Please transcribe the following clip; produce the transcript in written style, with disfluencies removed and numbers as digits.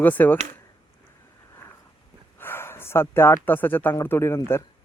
सेवक 7 ते 8 तासाच्या तांगडतोडीनंतर.